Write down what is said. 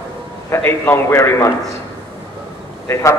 For 8 long weary months. They had